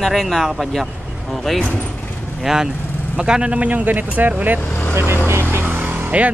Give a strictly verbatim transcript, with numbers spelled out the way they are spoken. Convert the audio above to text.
Na rin mga kapadyak. Okay. Ayan. Magkano naman yung ganito, sir, ulit? seventy-six. Ayan.